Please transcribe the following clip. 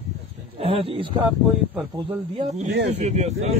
इसका आप कोई प्रपोजल दिया? दे दिया सर।